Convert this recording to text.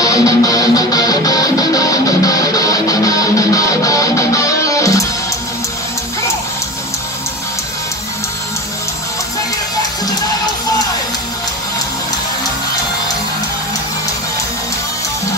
Come on! We're taking it back to the 905!